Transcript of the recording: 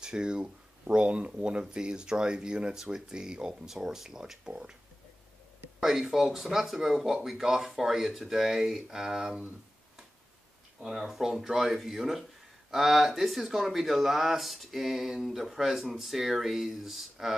To run one of these drive units with the open source LogicBoard. Alrighty folks, so that's about what we got for you today on our front drive unit. This is going to be the last in the present series.